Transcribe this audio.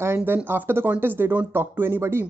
And then after the contest, they don't talk to anybody.